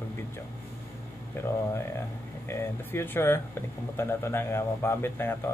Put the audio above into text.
Video. Pero in the future, paningkamutan nato na nga mapamit na nga to.